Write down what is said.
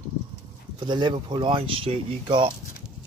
For the Liverpool Lime Street, you got